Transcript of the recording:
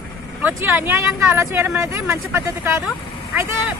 వచ్చి అన్యాయంగా అలా చేయడం అనేది మంచి పద్ధతి కాదు. అయితే.